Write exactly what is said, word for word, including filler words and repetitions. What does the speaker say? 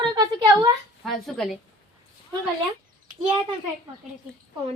કશું કેવું હે? હા, શું કરે? શું કરે? યાર, તમે ફેટ પકડી હતી.